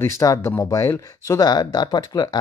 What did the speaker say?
Restart the mobile so that that particular